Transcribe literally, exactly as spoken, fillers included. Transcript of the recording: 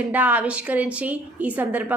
జెండా ఆవిష్కరించి ఈ సందర్భంగా.